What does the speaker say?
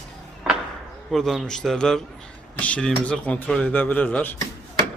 Buradan müşteriler işçiliğimizi kontrol edebilirler.